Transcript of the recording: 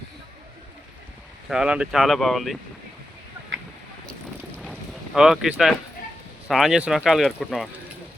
చాలా అంటే చాలా బాగుంది. ఓ కృష్ణ, స్నానం చేస్తున్నావా, కాలు కడుక్కుంటున్నావా?